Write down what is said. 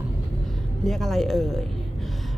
เรียกอะไรเอ่ย